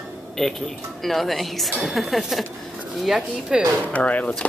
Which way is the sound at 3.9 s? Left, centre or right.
Centre.